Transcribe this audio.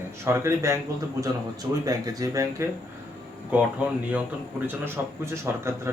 সরকারি ব্যাংক বলতে বোঝানো হচ্ছে ওই ব্যাংকে যে ব্যাংকের গঠন, নিয়ন্ত্রণ, পরিচালনা সবকিছু সরকার দ্বারা।